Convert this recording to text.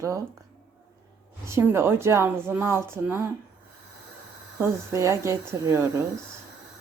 Şimdi ocağımızın altını hızlıya getiriyoruz.